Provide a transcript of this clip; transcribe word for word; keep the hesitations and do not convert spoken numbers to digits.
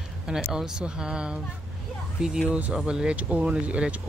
And I also have videos of alleged owners, alleged.